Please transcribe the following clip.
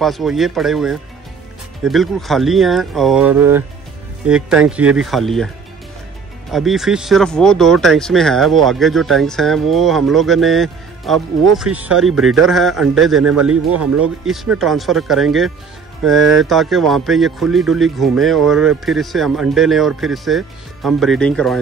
पास वो ये पड़े हुए हैं, ये बिल्कुल खाली हैं और एक टैंक ये भी खाली है। अभी फ़िश सिर्फ वो दो टैंक्स में है, वो आगे जो टैंक्स हैं वो हम लोगों ने अब वो फ़िश सारी ब्रीडर है अंडे देने वाली, वो हम लोग इसमें ट्रांसफ़र करेंगे ताकि वहाँ पे ये खुली डुली घूमे और फिर इससे हम अंडे लें और फिर इससे हम ब्रीडिंग करवाएं।